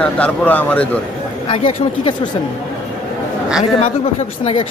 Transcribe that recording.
তারপরও আমারে ধরে। আগে একসময় কি কাজ করছেন? আগে মাদক ব্যবসা করছেন আগে?